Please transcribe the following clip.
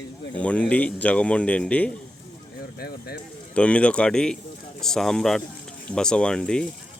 మొండి జగమొండి అండి. తొమ్మిదో కాడి సామ్రాట్ బసవ అండి.